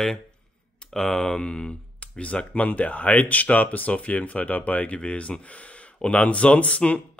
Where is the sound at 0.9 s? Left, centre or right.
Centre.